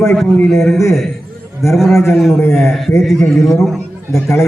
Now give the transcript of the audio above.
பகுதியிலிருந்து தர்மராஜனுடைய பேத்திகள் இருவரும் இந்த கலை.